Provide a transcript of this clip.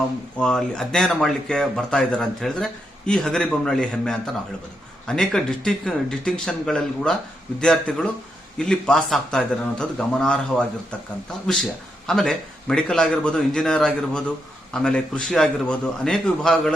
ಅಲ್ಲಿ ಅಧ್ಯಯನ ಮಾಡಲಿಕ್ಕೆ ಬರ್ತಾ ಇದ್ದಾರೆ ಅಂತ ಹೇಳಿದ್ರೆ ಈ ಹಗರಿಬೊಮ್ಮನಹಳ್ಳಿ ಹೆಮ್ಮೆ ಅಂತ ನಾವು ಹೇಳ್ಬೋದು. ಅನೇಕ ಡಿಸ್ಟಿಂಕ್ಷನ್ಗಳಲ್ಲಿ ಕೂಡ ವಿದ್ಯಾರ್ಥಿಗಳು ಇಲ್ಲಿ ಪಾಸ್ ಆಗ್ತಾ ಇದ್ದಾರೆ ಅನ್ನುವಂಥದ್ದು ಗಮನಾರ್ಹವಾಗಿರ್ತಕ್ಕಂಥ ವಿಷಯ. ಆಮೇಲೆ ಮೆಡಿಕಲ್ ಆಗಿರ್ಬೋದು, ಇಂಜಿನಿಯರ್ ಆಗಿರ್ಬೋದು, ಆಮೇಲೆ ಕೃಷಿ ಆಗಿರ್ಬೋದು, ಅನೇಕ ವಿಭಾಗಗಳಲ್ಲಿ.